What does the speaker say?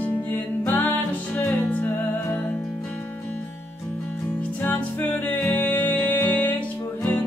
In jedem meiner Schritte. Ich tanz für dich, wohin.